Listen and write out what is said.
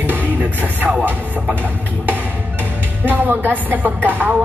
Hindi nagsasawa sa pag-angkin ng wagas na pagkaawa.